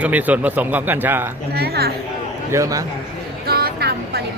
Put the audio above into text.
ก็มีส่วนผสมของกัญชา ใช่ค่ะ เยอะไหม ก็ตามปริ